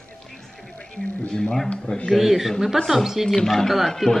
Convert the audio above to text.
Зима прощается. Гриш, мы потом съедим шоколад. Ты